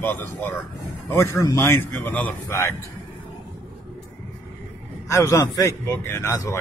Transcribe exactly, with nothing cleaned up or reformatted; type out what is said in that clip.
About this letter, which reminds me of another fact. I was on Facebook, and that's what I